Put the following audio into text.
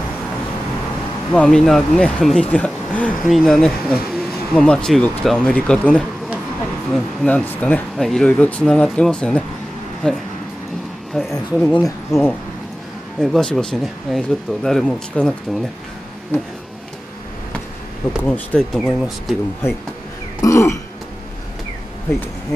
まあみんなね、みんなね、まあまあ中国とアメリカとね、なんですかね、はい、いろいろつながってますよね。はい。はい、それもね、もう、バシバシね、ちょっと誰も聞かなくてもね、録音したいと思いますけども、はい。はい。